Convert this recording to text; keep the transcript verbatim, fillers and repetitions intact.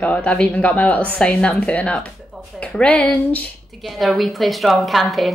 God, I've even got my little sign that I'm putting up. Cringe. Together We Play Strong campaign.